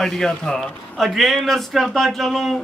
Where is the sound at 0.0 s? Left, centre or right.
Centre.